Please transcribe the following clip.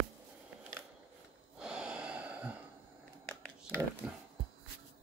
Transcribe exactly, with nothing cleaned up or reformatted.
Start.